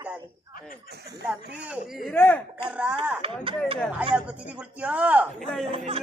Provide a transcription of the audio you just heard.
தம்பி உட்கார்றா. ஆயாவுக்கு திதி கொடுத்தியோ?